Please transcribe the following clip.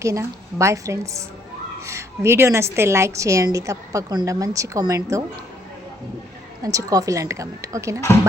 ఓకేనా? Bye friends. Video నచ్చితే like చేయండి తప్పకుండా, మంచి కామెంట్తో, మంచి కాఫీ లాంటి కామెంట్. ఓకేనా?